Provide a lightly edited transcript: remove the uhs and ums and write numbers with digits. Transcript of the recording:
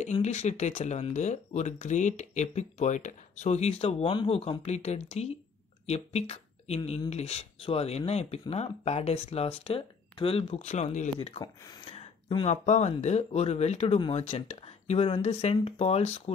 English லிட்ரேச்சரில் வந்து ஒரு great epic poet. So he's the one who completed the epic in English. So அது என்ன எபிக்னா paradise last 12 புக்ஸில் வந்து எழுதியிருக்கோம். இவங்க அப்பா வந்து ஒரு well to two merchant. இவர் வந்து சென்ட் பால் ஸ்கூல்.